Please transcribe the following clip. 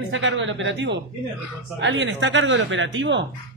¿Está a cargo del operativo? ¿Alguien está a cargo del operativo?